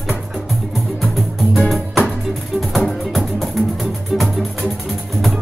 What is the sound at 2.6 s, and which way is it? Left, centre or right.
Music, centre.